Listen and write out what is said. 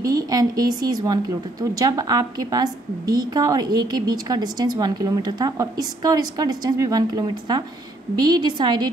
B and AC is 1 kilometre. तो जब आपके पास B का और A के बीच का डिस्टेंस 1 किलोमीटर था और इसका और इसका डिस्टेंस भी 1 किलोमीटर था, B decided.